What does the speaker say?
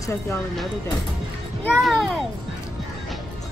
Check y'all another day. Yay!